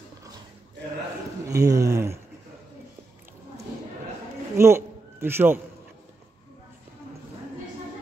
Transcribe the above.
Ну, еще.